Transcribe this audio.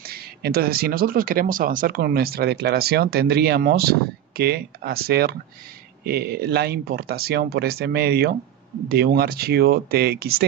Entonces, si nosotros queremos avanzar con nuestra declaración, tendríamos que hacer la importación por este medio de un archivo TXT.